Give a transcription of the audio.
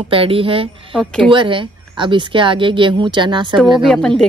Paddy है, तुअर है, अब इसके आगे गेहूं, चना सब तो वो भी अपन।